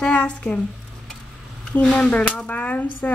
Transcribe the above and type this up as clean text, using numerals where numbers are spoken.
To ask him. He remembered all by himself.